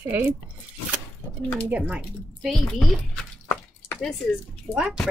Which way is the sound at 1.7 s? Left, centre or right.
Centre.